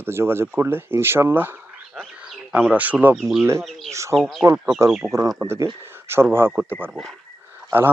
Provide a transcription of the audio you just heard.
যোগাযোগ করলে ইনশাল্লাহ আমরা সুলভ মূল্যে সকল প্রকার উপকরণ আপনাদেরকে সরবরাহ করতে পারবো।